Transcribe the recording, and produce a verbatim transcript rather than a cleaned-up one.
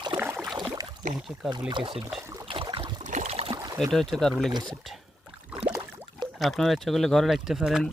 এই হচ্ছে carbolic acid, এটা হচ্ছে কার্বলিক অ্যাসিড। আপনারা ইচ্ছা করলে ঘরে রাখতে পারেন।